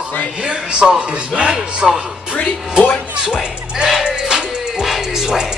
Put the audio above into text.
Right here is my soldier. Pretty boy swag. Pretty boy swag.